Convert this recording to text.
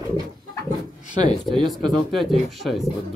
6. А я сказал 5, а их 6. Вот.